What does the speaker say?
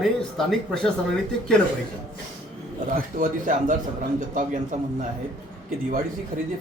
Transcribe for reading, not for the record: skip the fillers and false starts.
आणि स्थानिक प्रशासनाने ते केलं पाहिजे. राष्ट्रवादीचे आमदार संग्राम जगताप यांचं म्हणणं आहे की दिवाळीची खरेदी.